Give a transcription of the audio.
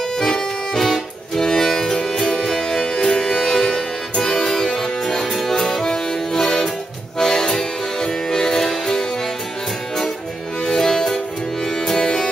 (no speech)